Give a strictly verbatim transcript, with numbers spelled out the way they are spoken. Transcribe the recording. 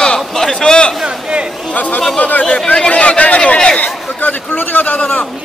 Nice. 자, 사 점 받아야 돼. 백으로 가, 백으로. 끝까지 closing 하자, 하나.